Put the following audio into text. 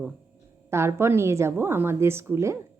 তারপর নিয়ে যাব আমাদের স্কুলে।